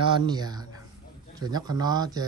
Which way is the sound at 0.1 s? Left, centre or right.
Centre.